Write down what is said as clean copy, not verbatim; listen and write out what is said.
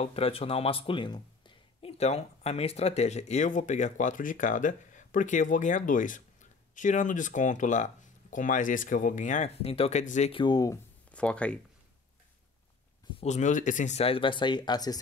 Tradicional masculino. Então, a minha estratégia, eu vou pegar 4 de cada, porque eu vou ganhar 2. Tirando o desconto lá, com mais esse que eu vou ganhar, então quer dizer que o... Foca aí. Os meus essenciais vai sair a